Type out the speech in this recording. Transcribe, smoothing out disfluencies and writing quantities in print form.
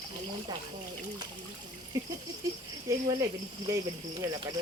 อันนี้จัด ยายม้วนเลยเป็นได้เป็นถุงเลยล่ะปะ